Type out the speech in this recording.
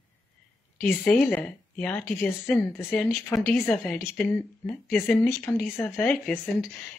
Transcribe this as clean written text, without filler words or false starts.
Die Seele, ja, die wir sind, ist ja nicht von dieser Welt. Wir sind nicht von dieser Welt. Wir sind